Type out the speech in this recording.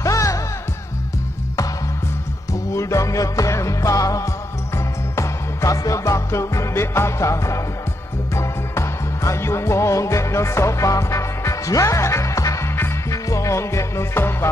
Hey! Cool down your temper, 'cause the battle will be hotter, and you won't get no supper. You won't get no supper.